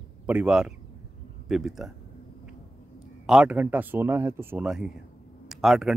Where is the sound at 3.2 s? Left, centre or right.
Centre.